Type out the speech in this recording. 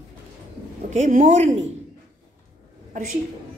Okay, Morni. Arushi.